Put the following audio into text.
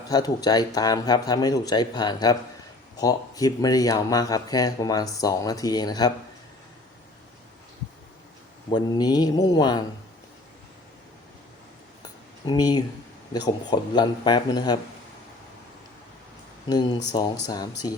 ถ้าถูกใจตามครับ ถ้าไม่ถูกใจผ่านครับ เพราะคลิปไม่ได้ยาวมากครับ แค่ประมาณ 2 นาทีเองนะครับ วันนี้เมื่อวาน มีเดี๋ยวผมขอรันแป๊บนึงนะครับ 1 2 3 4